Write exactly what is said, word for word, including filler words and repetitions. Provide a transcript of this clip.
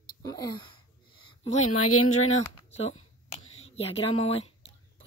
I'm, I'm playing my games right now, so yeah, get out of my way.